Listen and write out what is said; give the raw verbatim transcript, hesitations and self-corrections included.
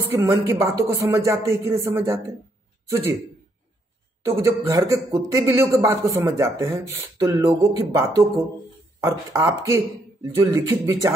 उसके मन की बातों को समझ जाते हैं कि नहीं समझ जाते? सोचिए, तो जब घर के कुत्ते बिल्लियों के बात को समझ जाते हैं तो लोगों की बातों को और आपके जो लिखित विचार।